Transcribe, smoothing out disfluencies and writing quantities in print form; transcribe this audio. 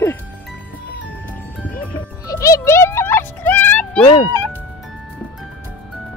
It did muskrat. Where?